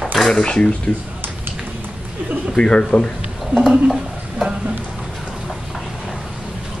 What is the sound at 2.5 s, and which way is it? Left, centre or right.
Speech, left.